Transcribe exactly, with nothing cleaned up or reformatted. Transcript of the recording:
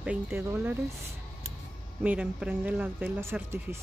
veinte dólares. Miren, prende las velas artificiales.